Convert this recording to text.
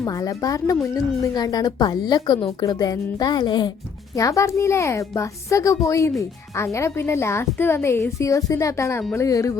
മലബാറിന്റെ മുന്നിൽ നിന്നും കണ്ടാണ് പല്ലൊക്കെ നോക്കണത്. എന്താലേ, ഞാൻ പറഞ്ഞില്ലേ ബസ്സൊക്കെ പോയിന്ന്. അങ്ങനെ പിന്നെ ലാസ്റ്റ് വന്ന AC ബസ്സിന്റെ അകത്താണ് നമ്മൾ കയറി.